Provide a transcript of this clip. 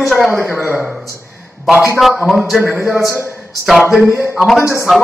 জায়গায় আমাদের ক্যামেরা লাগানো রয়েছে। বাকিটা আমাদের যে ম্যানেজার আছে স্টাফদের নিয়ে আমাদের যে সার্ভার।